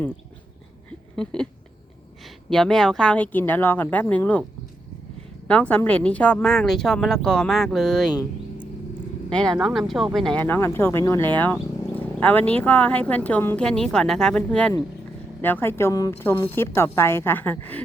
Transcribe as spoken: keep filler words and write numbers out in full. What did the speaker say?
เดี๋ยวแม่เอาข้าวให้กินเดี๋ยวรอก่อนแป๊บนึงลูก น้องสำเร็จนี่ชอบมากเลยชอบมะละกอมากเลย ไหนล่ะน้องนำโชคไปไหนอะน้องนำโชคไปนู่นแล้ว เอาวันนี้ก็ให้เพื่อนชมแค่นี้ก่อนนะคะเพื่อนๆ เดี๋ยวค่อยชมชมคลิปต่อไปค่ะ